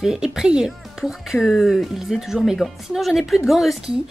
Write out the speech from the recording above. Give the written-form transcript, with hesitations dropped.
Et prier pour qu'ils aient toujours mes gants. Sinon je n'ai plus de gants de ski.